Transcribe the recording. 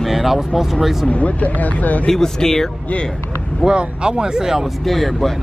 Man, I was supposed to race him with the SS. He was scared. Yeah. Well, I wouldn't say I was scared, but